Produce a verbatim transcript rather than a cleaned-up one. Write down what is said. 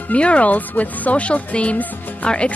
Murals with social themes are.